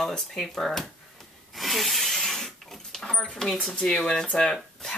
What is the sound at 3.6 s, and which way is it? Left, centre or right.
Speech, centre.